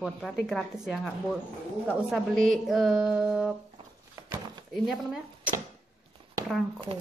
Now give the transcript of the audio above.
Berarti gratis ya, nggak usah beli ini apa namanya? Perangko.